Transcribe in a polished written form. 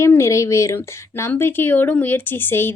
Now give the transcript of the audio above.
நிறைவேறும். நம்பிக்கையோடு முயற்சி செய்.